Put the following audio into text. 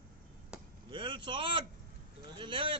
Well shot. ले।